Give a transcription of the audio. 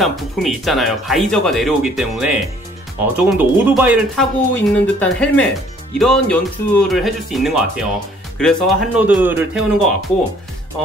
부품이 있잖아요. 바이저가 내려오기 때문에 조금 더 오토바이를 타고 있는 듯한 헬멧, 이런 연출을 해줄 수 있는 것 같아요. 그래서 핫로드를 태우는 것 같고,